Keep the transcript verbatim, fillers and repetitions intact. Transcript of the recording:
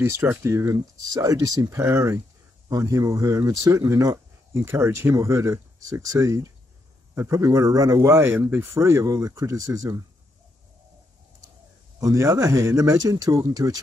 Destructive and so disempowering on him or her, and would certainly not encourage him or her to succeed. They'd probably want to run away and be free of all the criticism. On the other hand, imagine talking to a